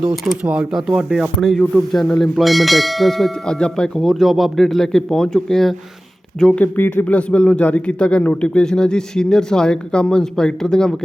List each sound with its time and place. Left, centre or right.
0.4 s speech: right
1.4 s a man's voice: centre
3.4 s a man's voice: centre
4.0 s speech: centre
6.9 s a man's voice: left